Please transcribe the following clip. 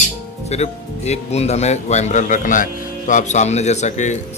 सिर्फ एक बूंद हमें वाइमरल रखना है। तो आप सामने जैसा कि